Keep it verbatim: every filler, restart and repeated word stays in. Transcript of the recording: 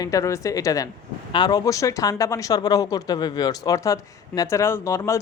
রয়েছে এটা দেন। আর অবশ্যই ঠান্ডা পানি সরবরাহ করতে হবে ভিউয়ার্স, অর্থাৎ ন্যাচারাল নর্মাল।